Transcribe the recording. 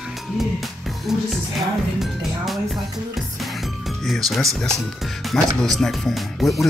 Yeah. Ooh, this is healthy. They always like a little snack. Yeah, so that's a nice little snack for them. What